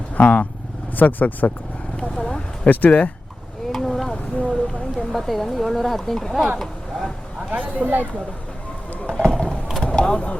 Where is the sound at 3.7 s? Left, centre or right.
Centre.